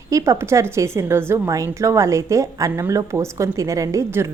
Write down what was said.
ఈ పప్పుచారు చేసిన రోజు మా ఇంట్లో వాళ్ళైతే అన్నంలో పోసుకొని తినరండి.